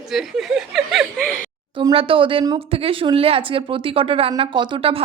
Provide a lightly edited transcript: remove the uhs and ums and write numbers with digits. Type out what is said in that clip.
তোমরা তো ওদের মুখ থেকে শুনলে আজকের প্রতি কটা রান্না কতটা।